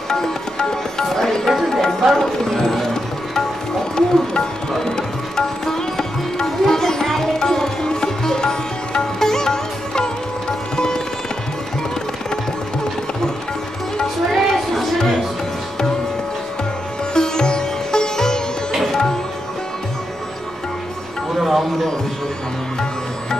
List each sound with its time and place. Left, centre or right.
0.1 s music: centre
1.5 s music: centre
2.1 s music: centre
4.0 s music: centre
14.3 s a sound: centre
17.1 s sitar: left
18.8 s music: centre
21.4 s music: centre